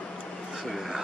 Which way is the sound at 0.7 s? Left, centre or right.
Centre.